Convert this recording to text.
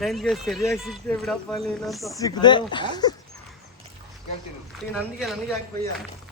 ಫ್ರೆಂಡ್ಸ್ಗೆ ಸರಿಯಾಗಿ ಸಿಗ್ತೇ ಬಿಡಪ್ಪ ನೀನು ಅಂತ. ಸಿಗದೆ. ಈಗ ನನಗೆ ಯಾಕೆ ಭಯ್ಯ?